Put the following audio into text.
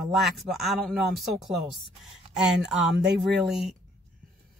Relax, but I don't know. I'm so close. And they really...